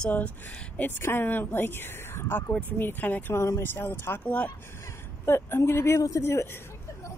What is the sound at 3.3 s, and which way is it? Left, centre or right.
Speech, left.